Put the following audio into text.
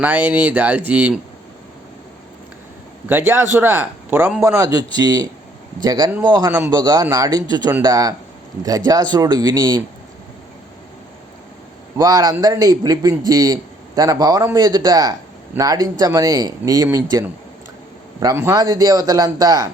సన్నాయిని దాల్చి గజాసుర పురంబున జొచ్చి జగన్మోహనంబుగా నాడించుచుండ గజాసురుడు విని వారందరినీ పిలిపించి తన భవనము ఎదుట నాడించమని నియమించెను. బ్రహ్మాది దేవతలంతా.